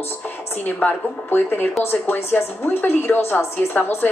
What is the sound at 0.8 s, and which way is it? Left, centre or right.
A woman's voice, left.